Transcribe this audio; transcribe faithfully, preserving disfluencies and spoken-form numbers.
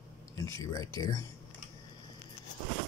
You can see right there.